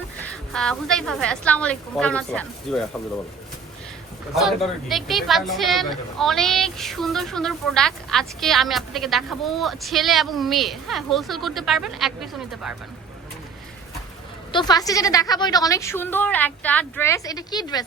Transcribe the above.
হুজাইফা ভাই, আসসালামু আলাইকুম, কেমন আছেন? জি ভাই, আলহামদুলিল্লাহ ভালো। তো দেখতেই পাচ্ছেন অনেক সুন্দর সুন্দর প্রোডাক্ট আজকে আমি আপনাদেরকে দেখাবো, ছেলে এবং মেয়ে, হ্যাঁ, হোলসেল করতে পারবেন, এক পিসও নিতে পারবেন। তো ফার্স্টে যেটা দেখাবো, এটা অনেক সুন্দর একটা ড্রেস। এটা কি ড্রেস?